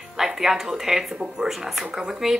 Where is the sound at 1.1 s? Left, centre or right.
Centre.